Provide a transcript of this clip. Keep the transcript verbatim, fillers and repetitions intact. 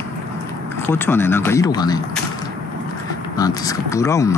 こっちはね、なんか色がね、なんていうんですか、ブラウン。